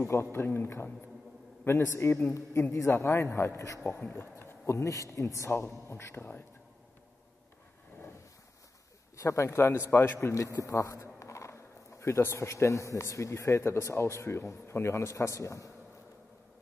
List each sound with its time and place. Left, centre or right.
0.0 s speech: left
3.8 s speech: left
9.1 s speech: left
10.0 s speech: left
10.3 s speech: left